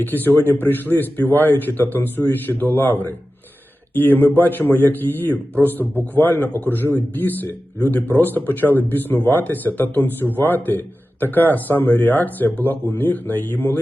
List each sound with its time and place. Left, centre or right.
0.0 s speech: left